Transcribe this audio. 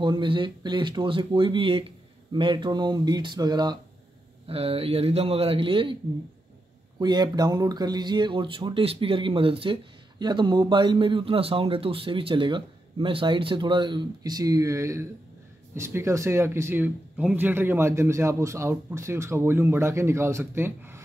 Phone में से play store से कोई भी एक मेट्रोनोम, बीट्स वगैरह या रिदम वगैरह के लिए कोई ऐप डाउनलोड कर लीजिए और छोटे स्पीकर की मदद से, या तो मोबाइल में भी उतना साउंड है तो उससे भी चलेगा। मैं साइड से थोड़ा किसी स्पीकर से या किसी होम थिएटर के माध्यम से आप उस आउटपुट से उसका वॉल्यूम बढ़ा के निकाल सकते हैं।